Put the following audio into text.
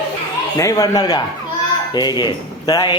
नाही पडणार का? ठीक आहे, चला.